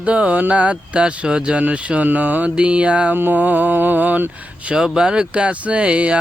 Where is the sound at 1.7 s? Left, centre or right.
Right.